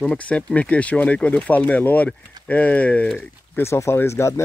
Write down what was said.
Turma que sempre me questiona aí quando eu falo Nelore, o pessoal fala, esse gado não